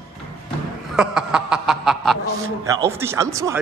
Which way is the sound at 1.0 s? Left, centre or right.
Centre.